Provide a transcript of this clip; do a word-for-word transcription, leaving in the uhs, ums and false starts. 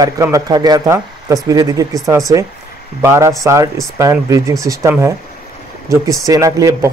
कार्यक्रम रखा गया था। तस्वीरें देखिए किस तरह से बारह salt span bridging system है जो कि सेना के लिए बहुत।